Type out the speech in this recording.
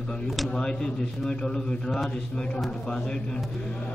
You can watch this. This is my total withdrawal, this is my total deposit, and.